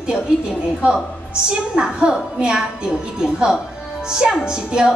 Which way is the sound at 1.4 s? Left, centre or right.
Centre.